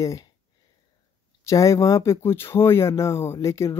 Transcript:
चाहे वहाँ पे कुछ हो या ना हो, लेकिन।